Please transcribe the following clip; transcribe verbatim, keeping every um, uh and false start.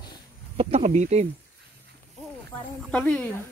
Ba't nakabitin? Oo, para hindi Tali.